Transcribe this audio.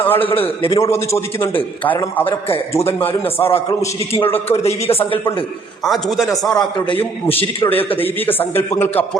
ആളുകൾ നബിനോട് വന്ന് ചോദിക്കുന്നുണ്ട്. കാരണം അവരൊക്കെ ജൂതന്മാരും നസാറാക്കളും മുശ്രിക്കുകളുടെ ഒക്കെ ഒരു ദൈവിക സങ്കല്പമുണ്ട്. ആ ജൂത നസാറാക്കളുടെയും മുശ്രിക്കുകളുടെയൊക്കെ ദൈവിക സങ്കല്പങ്ങൾക്ക് അപ്പുറം.